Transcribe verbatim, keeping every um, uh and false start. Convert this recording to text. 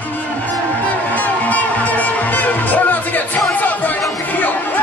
We're about to get turned up right up in here.